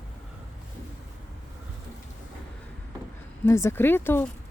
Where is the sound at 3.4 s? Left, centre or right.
Centre.